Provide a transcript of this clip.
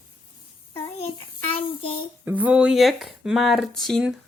Wujek Andrzej. Wujek Marcin.